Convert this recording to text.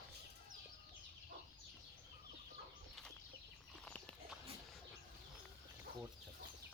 โคตรครับ